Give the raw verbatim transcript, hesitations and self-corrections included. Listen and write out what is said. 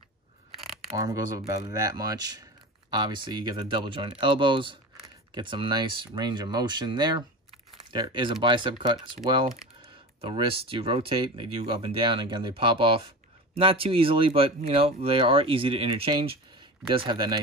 Arm goes up about that much. Obviously, you get the double joint elbows. Get some nice range of motion there. There is a bicep cut as well. The wrists do rotate. They do go up and down. Again, they pop off. Not too easily, but, you know, they are easy to interchange. It does have that nice